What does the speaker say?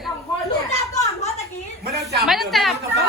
หนูจับก่อนเพราะตะกี้ ไม่ต้องจับ ไม่ต้องจับ